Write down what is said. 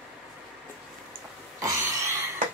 (no speech)